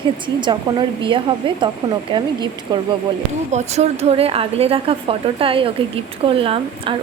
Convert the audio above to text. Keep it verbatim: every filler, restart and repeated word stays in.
রেখেছি, যখন ওর বিয়ে হবে তখন ওকে আমি গিফট করব বলে। দু বছর ধরে আগলে রাখা ফটোটাই ওকে গিফট করলাম আর।